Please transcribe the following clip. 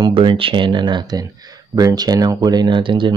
Burnt sienna natin. Burnt sienna ang kulay natin dyan.